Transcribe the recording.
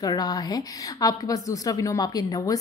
कर रहा है। आपके पास दूसरा विनोम आपके नर्वस।